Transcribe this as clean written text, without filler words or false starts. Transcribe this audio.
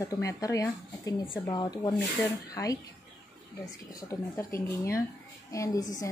1 meter ya. I think it's about 1 meter high. Udah sekitar 1 meter tingginya. And this is